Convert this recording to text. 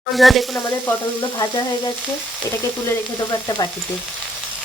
বন্ধুরা দেখুন, আমাদের পটলগুলো ভাজা হয়ে গেছে। এটাকে তুলে রেখে দেবো একটা বাটিতে।